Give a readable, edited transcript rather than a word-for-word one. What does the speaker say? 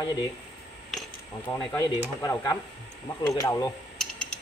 Dây điện. Còn con này có dây điện không có đầu cắm, mất luôn cái đầu luôn.